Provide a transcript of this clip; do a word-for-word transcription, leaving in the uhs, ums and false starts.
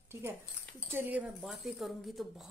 ठीक है। तो चलिए मैं बातें करूंगी तो बहुत।